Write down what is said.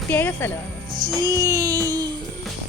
പ്രത്യേക സ്ഥലമാണ്.